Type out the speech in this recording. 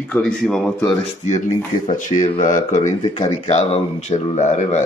Piccolissimo motore Stirling che faceva corrente, caricava un cellulare, ma